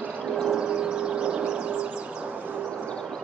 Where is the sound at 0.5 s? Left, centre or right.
Right.